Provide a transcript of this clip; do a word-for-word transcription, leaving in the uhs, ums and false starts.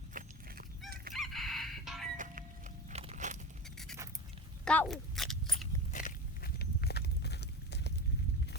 เก้า.